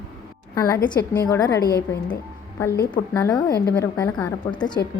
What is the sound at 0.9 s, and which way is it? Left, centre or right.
Speech, centre.